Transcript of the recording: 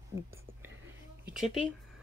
You chippy?